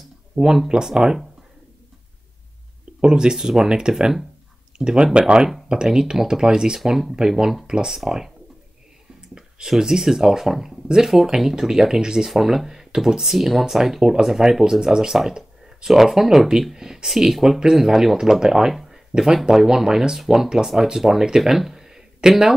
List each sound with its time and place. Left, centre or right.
0.3 s speech: right
0.8 s speech: centre
3.0 s speech: centre
6.8 s speech: centre
9.3 s speech: centre
12.3 s speech: centre
14.6 s speech: centre